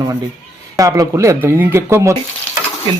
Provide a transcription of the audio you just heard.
అండి. చేపల కూరలు వేద్దాం. ఇది ఇంకెక్కువ.